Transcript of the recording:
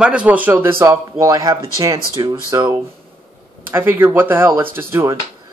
Might as well show this off while I have the chance to, so I figured, what the hell, let's just do it.